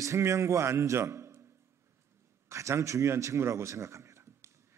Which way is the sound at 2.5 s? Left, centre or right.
Right.